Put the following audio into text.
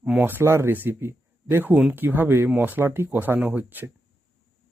মশলার রেসিপি। দেখুন কিভাবে মশলাটি কষানো হচ্ছে।